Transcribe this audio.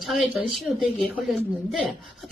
좌회전 신호대기에 걸렸는데.